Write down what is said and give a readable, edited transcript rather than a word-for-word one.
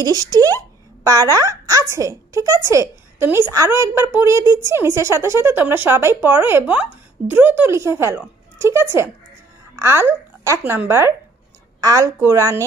30টি পারা আছে, ঠিক আছে? তো মিস আরও একবার পড়িয়ে দিচ্ছি, মিসের সাথে সাথে তোমরা সবাই পড়ো এবং দ্রুত লিখে ফেলো, ঠিক আছে? 1 নাম্বার, আল কোরআনে।